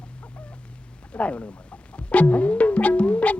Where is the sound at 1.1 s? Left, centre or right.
Left.